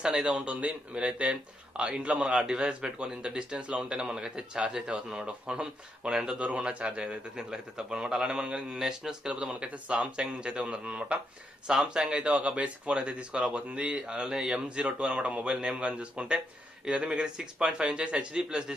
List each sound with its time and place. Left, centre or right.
0.0 s a man's voice: centre
0.3 s a man's voice: right
4.1 s a man's voice: right
6.5 s a man's voice: right
7.3 s a man's voice: centre
9.3 s a man's voice: right
11.6 s a man's voice: centre
12.2 s a man's voice: right
14.8 s a man's voice: right